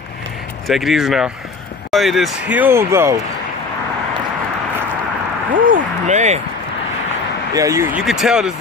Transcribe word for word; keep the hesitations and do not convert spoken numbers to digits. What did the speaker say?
Take it easy now. Hey, this hill though. Woo, man. Yeah, you, you can tell this.